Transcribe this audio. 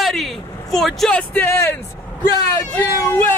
Ready for Justin's graduation!